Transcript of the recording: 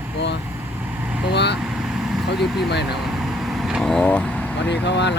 บ่ เพราะว่าเขาหยุดปีใหม่นะ อ๋อ วันนี้เขาว่า